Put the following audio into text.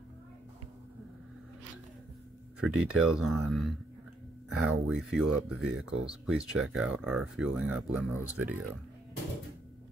For details on how we fuel up the vehicles, please check out our Fueling Up Limos video.